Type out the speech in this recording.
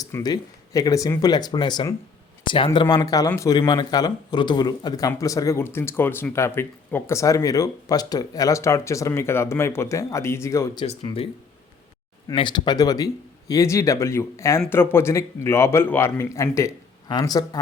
ఇక్కడ simple explanation, చాంద్రమాన కాలం, సూర్యమాన కాలం, ఋతువులు, అది కంపల్సరిగా గుర్తుంచుకోవాల్సిన టాపిక్. ఒక్కసారి మీరు ఫస్ట్ ఎలా స్టార్ట్ చేస్తారో మీకు అది అర్థమైపోతే అది ఈజీగా వచ్చేస్తుంది. Next 10వది, AGW anthropogenic global warming అంటే? ఆన్సర్.